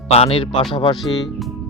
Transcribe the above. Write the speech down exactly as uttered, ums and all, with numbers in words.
পানির পাশাপাশি।